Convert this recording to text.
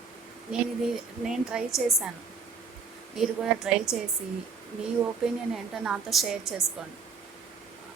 నేను ట్రై చేశాను. మీరు కూడా ట్రై చేసి మీ ఒపీనియన్ ఏంటో నాతో షేర్ చేసుకోండి.